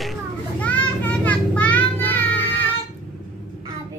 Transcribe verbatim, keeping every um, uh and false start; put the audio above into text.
Guys, enak banget.